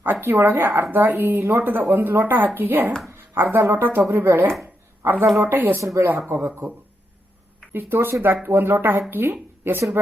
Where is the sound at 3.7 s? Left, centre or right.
Right.